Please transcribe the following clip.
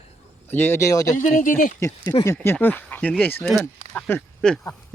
Ajay, ajay, ajay. Ay, Yun guys, meron.